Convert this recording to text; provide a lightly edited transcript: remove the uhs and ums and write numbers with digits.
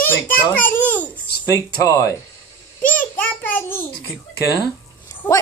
Speak Thai. Japanese. Speak Thai. Speak Japanese. What?